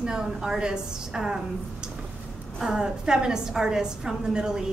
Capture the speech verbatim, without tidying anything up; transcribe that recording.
Known artist, um, uh, feminist artist from the Middle East.